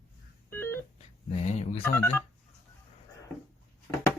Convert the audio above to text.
네, 여기서 이제.